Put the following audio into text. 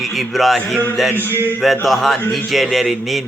İbrahimler ve daha nicelerinin.